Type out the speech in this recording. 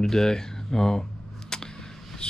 Today.